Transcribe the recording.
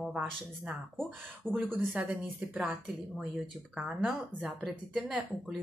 O vašem znaku. Ukoliko do sada niste pratili moj YouTube kanal, zapratite me. Ukoliko